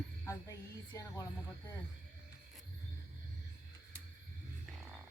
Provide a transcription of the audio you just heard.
அதுதான் ஈஸியான குழம்பு பார்த்து.